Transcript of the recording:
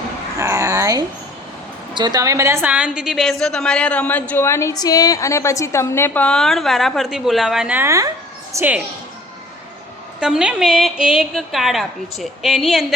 હાય. જો તમે બધા શાંતિથી બેસજો, તમારે આ રમત જોવાની છે અને પછી તમને પણ વારાફરતી બોલાવવાના છે. તમને મેં એક કાર્ડ આપ્યું છે, એની અંદર.